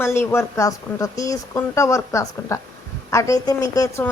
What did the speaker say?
మళ్ళీ వర్క్ రాసుకుంటా, తీసుకుంటా వర్క్ రాసుకుంటా. అటైతే మీకు.